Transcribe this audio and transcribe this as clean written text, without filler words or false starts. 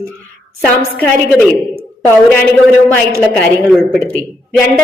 സാംസ്കാരികതയും പൗരാണികപരവുമായിട്ടുള്ള കാര്യങ്ങൾ ഉൾപ്പെടുത്തി.